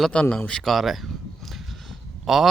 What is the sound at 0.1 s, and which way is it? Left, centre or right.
Speech, centre.